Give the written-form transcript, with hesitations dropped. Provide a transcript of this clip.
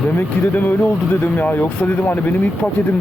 Demek ki dedim öyle oldu dedim ya. Yoksa dedim hani benim ilk paketim.